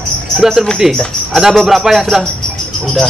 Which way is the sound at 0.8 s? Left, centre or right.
Centre.